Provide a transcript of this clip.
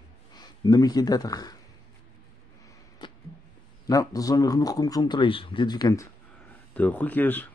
Nummertje 30. Nou, dat is dan weer genoeg comics om te lezen dit weekend. De groetjes.